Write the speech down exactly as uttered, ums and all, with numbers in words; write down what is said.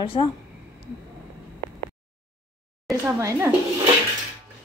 गर्छ। होइन।